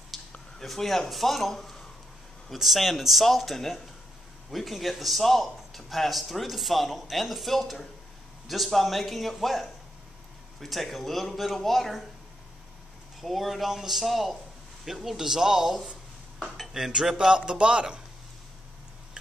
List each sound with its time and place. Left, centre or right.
0.1 s a sound: centre
0.6 s a man's voice: centre
13.2 s a man's voice: centre